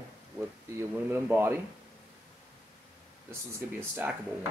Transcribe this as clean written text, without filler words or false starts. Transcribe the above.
with the aluminum body. This is going to be a stackable one.